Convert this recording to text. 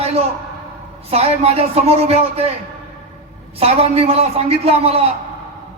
राहिलो. साहेब माझ्या समोर उभे होते. साहेबांनी मला सांगितलं आम्हाला.